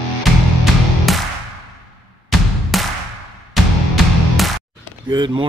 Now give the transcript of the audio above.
Good morning.